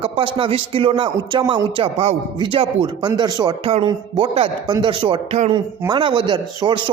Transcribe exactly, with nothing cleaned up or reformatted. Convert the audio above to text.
કપાસના વીસ કિલોના ઊંચામાં ઊંચા ભાવ: વિજાપુર પંદરસો અઠ્ઠાણું, બોટાદ પંદરસો અઠ્ઠાણું, માણાવદર સોળસો.